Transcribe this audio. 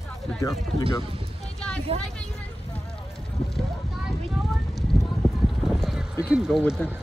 You go. You go. You can go with them.